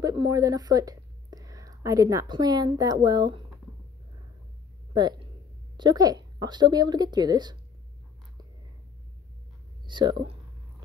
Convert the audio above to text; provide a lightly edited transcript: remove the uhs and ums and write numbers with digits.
Bit more than a foot. I did not plan that well, but it's okay. I'll still be able to get through this. So,